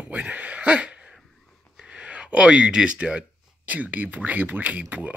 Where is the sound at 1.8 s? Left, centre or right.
Centre.